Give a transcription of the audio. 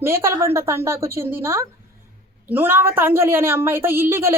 మేకలబండ తండాకు చెందిన నూనావత్ అంజలి అనే అమ్మాయితో ఇల్లీగల్.